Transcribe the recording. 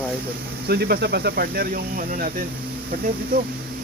Idol. So hindi basta-basta partner yung ano natin. Partner dito.